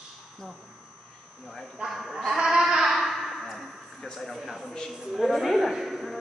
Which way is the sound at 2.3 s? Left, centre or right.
Centre.